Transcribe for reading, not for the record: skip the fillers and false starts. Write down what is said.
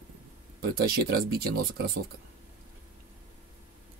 предотвращает разбитие носа кроссовка.